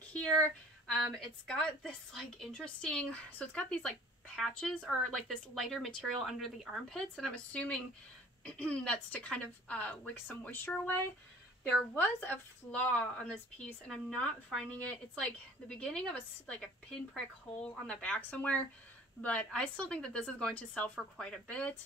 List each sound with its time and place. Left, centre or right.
0.1 s a woman's voice: centre